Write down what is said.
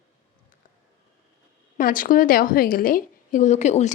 মাছগুলো দেওয়া হয়ে গেলে এগুলোকে উল্টে।